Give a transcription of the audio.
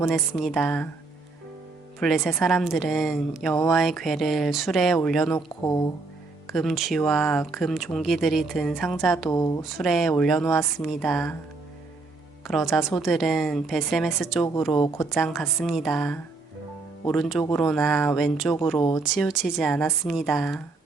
보냈습니다. 블레셋 사람들은 여호와의 궤를 수레에 올려놓고 금쥐와 금종기들이 든 상자도 수레에 올려놓았습니다. 그러자 소들은 벧세메스 쪽으로 곧장 갔습니다. 오른쪽으로나 왼쪽으로 치우치지 않았습니다.